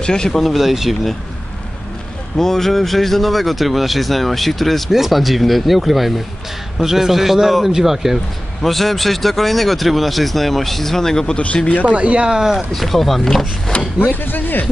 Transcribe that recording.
Czy ja się panu wydaje dziwny? Bo możemy przejść do nowego trybu naszej znajomości, który jest... Jest pan dziwny, nie ukrywajmy. Jest pan Możemy przejść do... cholernym dziwakiem. Możemy przejść do kolejnego trybu naszej znajomości, zwanego potocznie bijatyką. Pana, ja się chowam już. Właśnie, że nie.